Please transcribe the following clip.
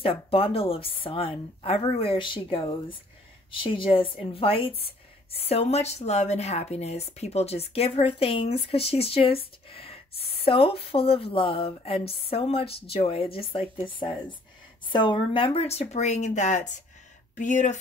A bundle of sun everywhere she goes. She just invites so much love and happiness. People just give her things because she's just so full of love and so much joy, just like this says. So remember to bring that beautiful